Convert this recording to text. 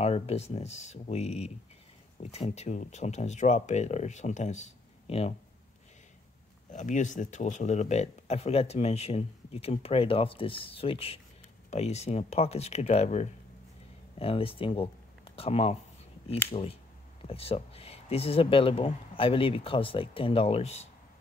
Our business, we tend to sometimes drop it or sometimes, you know, abuse the tools a little bit. I forgot to mention, you can pry it off this switch by using a pocket screwdriver, and this thing will come off easily, like so. This is available. I believe it costs like $10.